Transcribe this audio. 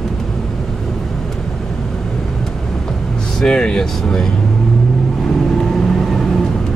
Seriously.